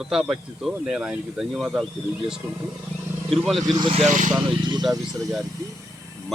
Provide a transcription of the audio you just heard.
భక్తితో నేను ఆయనకి ధన్యవాదాలు తెలియజేసుకుంటూ తిరుమల తిరుపతి దేవస్థానం ఎగ్జిక్యూటివ్ ఆఫీసర్ గారికి.